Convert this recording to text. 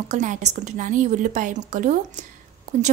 ముక్కలు యాడ్ చేసుకుంటున్నాను. ఈ ఉల్లిపాయ ముక్కలు కొంచెం.